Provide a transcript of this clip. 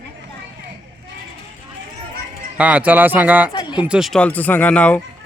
हां, चला सांगा तुमचं स्टॉलचं सांगा नाव.